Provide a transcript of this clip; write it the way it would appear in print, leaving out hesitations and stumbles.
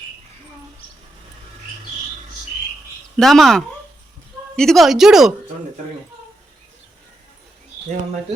దామా, ఇదిగో ఇజ్జుడు. చూడండి తిరగని ఏముందంటే.